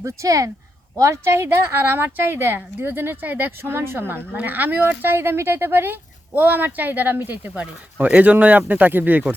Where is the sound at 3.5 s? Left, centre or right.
Right.